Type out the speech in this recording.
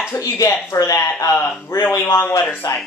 That's what you get for that really long weather cycle.